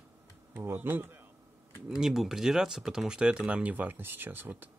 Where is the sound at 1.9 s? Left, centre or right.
Centre.